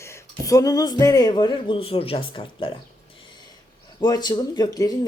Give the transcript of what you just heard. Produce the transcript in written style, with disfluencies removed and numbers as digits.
Sonunuz nereye varır, bunu soracağız kartlara. Bu açılım göklerin